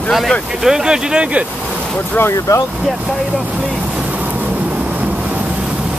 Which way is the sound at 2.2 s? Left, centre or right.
Left.